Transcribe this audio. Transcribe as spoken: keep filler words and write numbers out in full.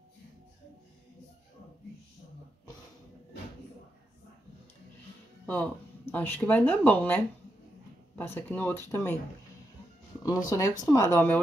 Ó, acho que vai dar bom, né? Passa aqui no outro também. Não sou nem acostumada, ó, meu.